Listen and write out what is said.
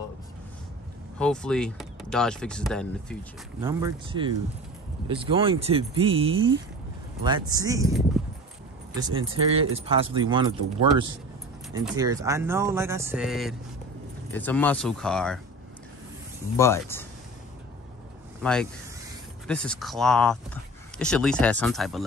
Hopefully Dodge fixes that in the future. Number two is going to be, let's see. This interior is possibly one of the worst interiors. I know, like I said, it's a muscle car, but like, this is cloth. It should at least have some type of